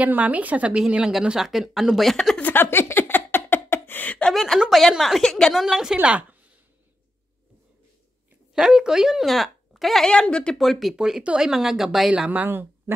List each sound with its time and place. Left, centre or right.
0.0 s speech: right; by 2.3 s centre
2.4 s a sound: left
4.3 s a sound: centre
4.6 s a woman's voice: centre
5.5 s speech: centre
8.5 s a woman's voice: centre
10.0 s speech: centre
10.6 s a woman's voice: centre
12.3 s speech: right